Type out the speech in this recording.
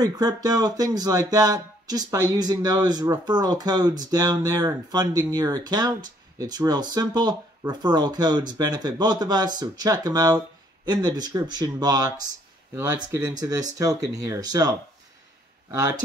Free crypto, things like that, just by using those referral codes down there and funding your account. It's real simple. Referral codes benefit both of us, so check them out in the description box. And let's get into this token here. So,